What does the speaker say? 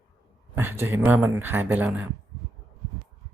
จะเห็นว่ามันหายไปแล้วนะครับ